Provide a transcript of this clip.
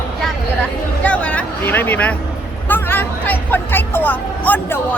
ยากเหมือนกันนะยากเหมือนกันนะ มีไหมมีไหม ต้องอ่ะใกล้คนใกล้ตัวอ้นเดอะว